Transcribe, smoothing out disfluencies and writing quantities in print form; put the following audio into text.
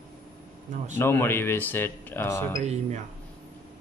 Normally we set 设个1秒。